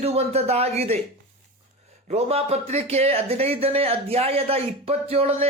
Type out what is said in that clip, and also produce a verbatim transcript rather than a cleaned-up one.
ಇರುವಂತದ್ದಾಗಿದೆ. ರೋಮಾಪತ್ರಿಕೆ ಹದಿನೈದನೇ ಅಧ್ಯಾಯದ ಇಪ್ಪತ್ತೇಳನೇ.